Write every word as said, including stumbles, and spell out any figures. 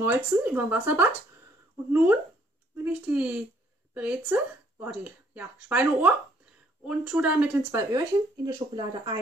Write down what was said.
Geschmolzen über dem Wasserbad. Und nun nehme ich die Breze, oh die, ja, Schweineohr, und tue da mit den zwei Öhrchen in die Schokolade ein.